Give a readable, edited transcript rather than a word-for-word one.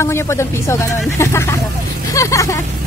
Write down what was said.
Niyo po doon piso, ganun.